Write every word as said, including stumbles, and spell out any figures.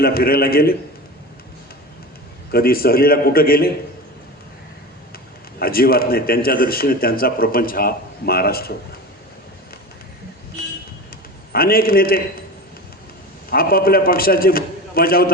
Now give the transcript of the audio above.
फिरायला गेले? कधी सहलीला कुठं गेले? अजिबात नाही. त्यांच्या दृष्टीने त्यांचा प्रपंच हा महाराष्ट्र होता. अनेक नेते आपापल्या पक्षाचे बजावतात.